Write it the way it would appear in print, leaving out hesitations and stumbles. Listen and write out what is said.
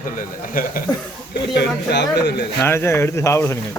நானே எடுத்து சாப்பிட சொன்னீங்க.